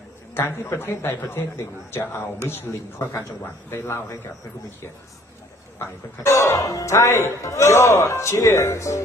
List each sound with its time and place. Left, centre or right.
0.3 s speech: left
6.2 s speech: left